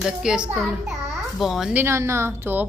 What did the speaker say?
దక్కేసుకోవాలి. బాగుంది నాన్న.